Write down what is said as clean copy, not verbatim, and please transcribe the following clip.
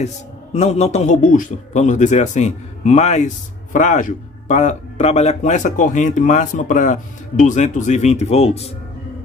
não tão robusto, vamos dizer assim, mais frágil, para trabalhar com essa corrente máxima para 220 volts.